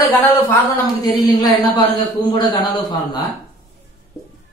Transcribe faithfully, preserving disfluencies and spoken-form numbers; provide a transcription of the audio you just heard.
கன அளவு ஃபார்முலா நமக்கு தெரியலீங்களா? என்ன பாருங்க, கூம்போட கன அளவு ஃபார்முலா.